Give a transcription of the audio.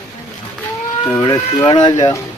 ഇവിടെ സുഖാണല്ല.